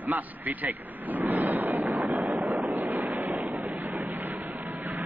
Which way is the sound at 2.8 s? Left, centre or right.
Right.